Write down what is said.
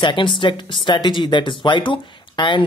Second strategy, that is Y2, and